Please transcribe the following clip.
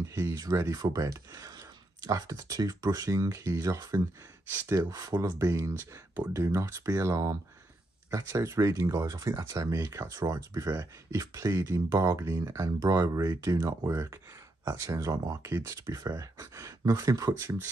He's ready for bed. After the toothbrushing, he's often still full of beans, but do not be alarmed. That's how it's reading, guys. I think that's how meerkats write, to be fair. If pleading, bargaining and bribery do not work. That sounds like my kids, to be fair. Nothing puts him to